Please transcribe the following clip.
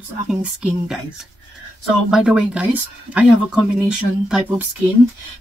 Sa aking skin, guys. So, by the way, guys, I have a combination type of skin.